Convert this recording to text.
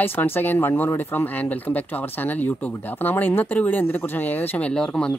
Guys, once again one more video from and welcome back to our channel YouTube. അപ്പോൾ നമ്മുടെ ഇന്നത്തെ ഒരു video എന്തിനെക്കുറിച്ചാണ് ഏകദേശം എല്ലാവർക്കും.